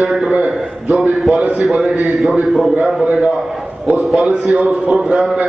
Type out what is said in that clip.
में जो भी पॉलिसी बनेगी, जो भी प्रोग्राम बनेगा, उस पॉलिसी और उस प्रोग्राम में।